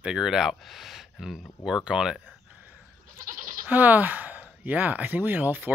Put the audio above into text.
Figure it out and work on it. Yeah, I think we had all four.